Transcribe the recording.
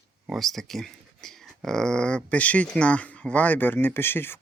Ось такі. Пишіть на Viber, не пишіть в